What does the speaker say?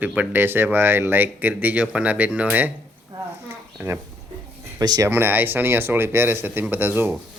Birthday છે ભાઈ, like કરી દીજો ફનાબેનનો હે. અને પછી હમણાં આઈ સણિયા સોળી પહેરે છે, તમે બધા જોવો.